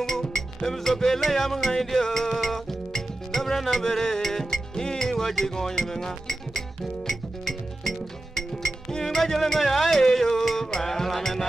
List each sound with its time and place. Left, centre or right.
0.0 s music: centre